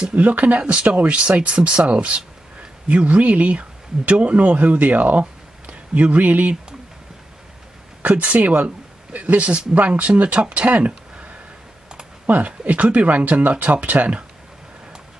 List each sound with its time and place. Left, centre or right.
0.0 s speech: right
8.0 s speech: right
10.9 s a sound: right
12.3 s speech: right